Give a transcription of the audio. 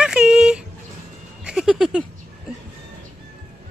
Aki!